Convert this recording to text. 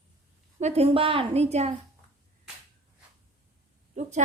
มาถึงบ้านนี่จ้า ลูกชาย